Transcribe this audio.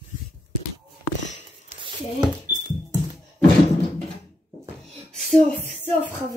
אוקיי. סוף סוף, חברים.